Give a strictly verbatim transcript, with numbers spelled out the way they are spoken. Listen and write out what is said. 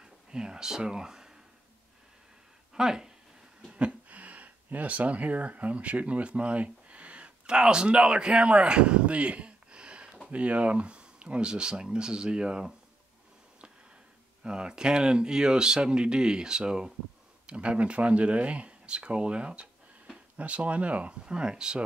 Yeah, so, hi. Yes, I'm here. I'm shooting with my thousand dollar camera. The, the, um, what is this thing? This is the, uh, uh, Canon E O S seventy D. So I'm having fun today. It's cold out. That's all I know. All right, so.